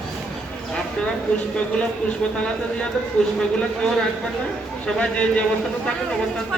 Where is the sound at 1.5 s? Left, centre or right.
Centre.